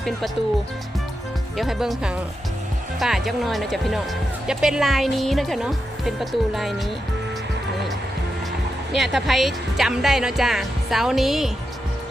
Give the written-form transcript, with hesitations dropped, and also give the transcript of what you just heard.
เป็นประตู เดี๋ยวให้เบิ้งข้าง ป้าจักหน่อยนะจ๊ะพี่น้อง จะเป็นลายนี้นะจ๊ะเนาะเป็นประตูลายนี้ นี่ เนี่ยถ้าไผจำได้เนาะจ้าเสานี้